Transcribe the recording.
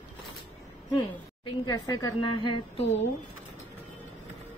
Cutting कैसे करना है तो।